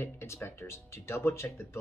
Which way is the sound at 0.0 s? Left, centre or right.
Left.